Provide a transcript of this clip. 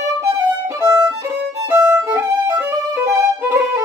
(no speech)